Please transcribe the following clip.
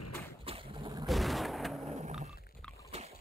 (no speech)